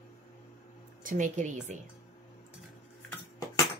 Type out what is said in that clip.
to make it easy.